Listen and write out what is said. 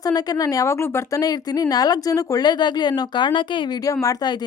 ದೇವಸ್ಥಾನಕ್ಕೆ ನಾನು ಯಾವಾಗಲೂ ಬರ್ತಾನೆ ಇರ್ತೀನಿ. ನಾಲ್ಕು ಜನಕ್ಕೆ ಒಳ್ಳೇದಾಗ್ಲಿ ಅನ್ನೋ ಕಾರಣಕ್ಕೆ ಈ ವಿಡಿಯೋ ಮಾಡ್ತಾ ಇದ್ದೀನಿ.